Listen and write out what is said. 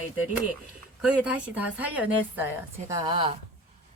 아이들이 거의 다시 다 살려냈어요. 제가.